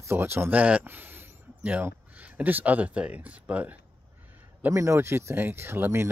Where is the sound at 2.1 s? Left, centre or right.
Centre.